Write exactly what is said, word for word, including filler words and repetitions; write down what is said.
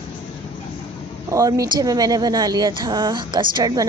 और मीठे में मैंने बना लिया था कस्टर्ड बना।